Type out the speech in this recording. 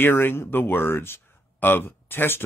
Hearing the words of testimony.